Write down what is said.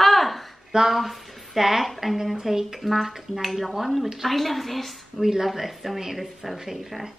Last step, I'm going to take MAC Nylon, which I love this. We love this, don't we? This is our favourite.